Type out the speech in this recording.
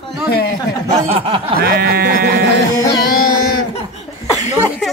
No,